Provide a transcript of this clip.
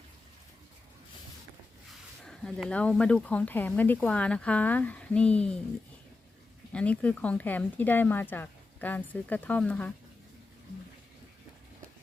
เดี๋ยวเรามาดูของแถมกันดีกว่านะคะ นี่ อันนี้คือของแถมที่ได้มาจากการซื้อกระท่อมนะคะ